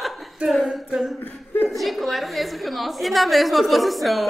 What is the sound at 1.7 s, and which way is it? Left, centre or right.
A woman's voice, centre.